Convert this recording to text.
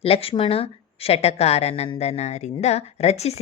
ಲಕ್ಷ್ಮಣ ಶಟಕಾರನಂದನರಿಂದ ರಚಿಸಿ.